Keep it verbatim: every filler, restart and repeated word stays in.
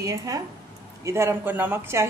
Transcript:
हैं। इधर हमको नमक चाहिए।